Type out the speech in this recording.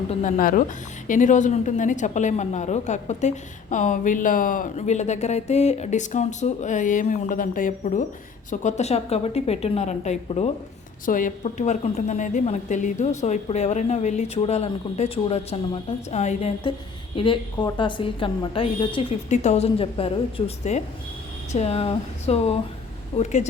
ఉంటుందన్నారు. ఎన్ని రోజులు ఉంటుందని చెప్పలేమన్నారు. కాకపోతే వీళ్ళ దగ్గర అయితే డిస్కౌంట్స్ ఏమీ ఉండదంట ఎప్పుడు. సో కొత్త షాప్ కాబట్టి పెట్టున్నారంట ఇప్పుడు. సో ఎప్పటి వరకు ఉంటుందనేది మనకు తెలియదు. సో ఇప్పుడు ఎవరైనా వెళ్ళి చూడాలనుకుంటే చూడొచ్చు అన్నమాట. ఇదైతే ఇదే కోటా సిల్క్ అనమాట. ఇది వచ్చి 50,000 చెప్పారు చూస్తే. సో ఊరికే.